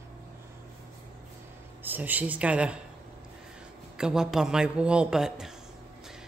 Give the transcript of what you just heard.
So she's got to go up on my wall, but